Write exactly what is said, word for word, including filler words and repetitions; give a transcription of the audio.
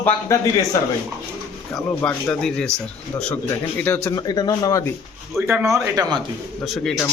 বাগদাদি racer ভাই। কালো বাগদাদি racer. দর্শক দেখেন, এটা হচ্ছে, এটা নর না মাদি? ওইটা নর, এটা মাদি। দর্শক, এটা।